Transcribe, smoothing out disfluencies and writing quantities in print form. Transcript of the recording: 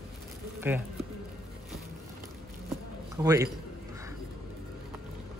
Okay. Wait.